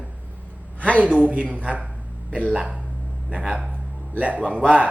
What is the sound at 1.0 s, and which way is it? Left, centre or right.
A woman's voice, right.